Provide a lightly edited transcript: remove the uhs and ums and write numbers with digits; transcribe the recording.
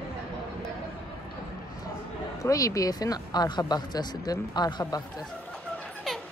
Bura EBF-in arxa bağçasıdır. Arxa bağçası.